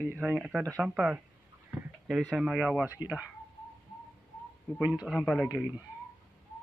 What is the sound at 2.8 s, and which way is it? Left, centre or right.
Speech, centre.